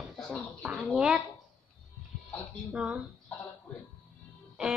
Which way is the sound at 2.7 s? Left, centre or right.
Centre.